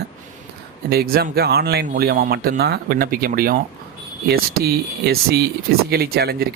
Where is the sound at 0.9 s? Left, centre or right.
Right.